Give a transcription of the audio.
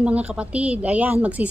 Mga kapatid, ayan,